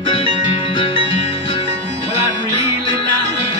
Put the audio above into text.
Well, I'd really like